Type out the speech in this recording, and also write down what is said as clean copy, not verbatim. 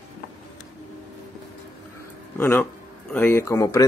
Bueno, ahí es como prende.